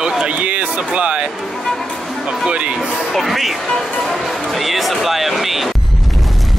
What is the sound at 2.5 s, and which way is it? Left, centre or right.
Speech, right.